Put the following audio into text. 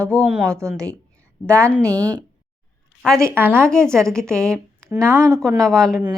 అనుభవం అవుతుంది. దాన్ని అది అలాగే జరిగితే నా అనుకున్న వాళ్ళు.